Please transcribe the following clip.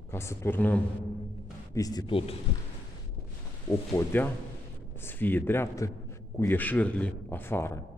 Ca să turnăm peste tot o podea, să fie dreaptă, cu ieșirile afară.